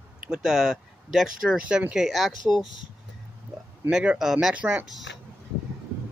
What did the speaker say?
With the Dexter 7K axles, Mega Max ramps.